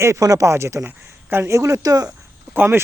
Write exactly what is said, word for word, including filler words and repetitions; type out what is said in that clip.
এই ফোনও পাওয়া যেত না, কারণ এগুলো তো কমে।